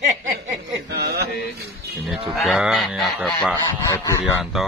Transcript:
Ini juga, ini ada Pak Edi Rianto.